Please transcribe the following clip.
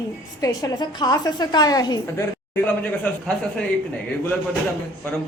Special असं खास असं काय आहे? दर म्हणजे कसं, खास असं एक नाही, रेग्युलर पद्धत आमच्या परंपरा.